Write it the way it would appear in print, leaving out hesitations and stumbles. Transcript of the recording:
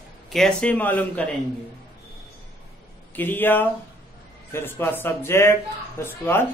कैसे मालूम करेंगे? क्रिया, फिर उसके बाद सब्जेक्ट, फिर उसके बाद।